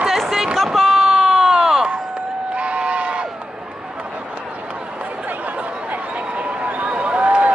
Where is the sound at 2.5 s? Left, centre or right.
Right.